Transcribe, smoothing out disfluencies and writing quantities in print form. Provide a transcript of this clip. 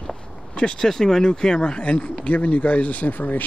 Just testing my new camera and giving you guys this information.